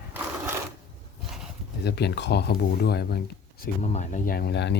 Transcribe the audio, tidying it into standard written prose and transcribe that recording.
เดี๋ยวจะเปลี่ยนคอคาบูด้วยมันซื้อมาใหม่แล้วแยงมาแล้วนี่